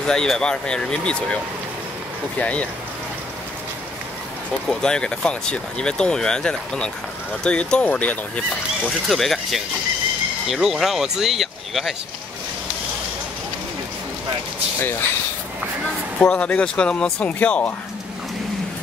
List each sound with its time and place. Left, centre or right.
0.0 s speech: centre
4.6 s speech: centre
9.1 s speech: centre
14.8 s speech: left
16.2 s speech: centre